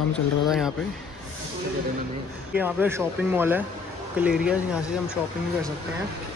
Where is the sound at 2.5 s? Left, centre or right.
Centre.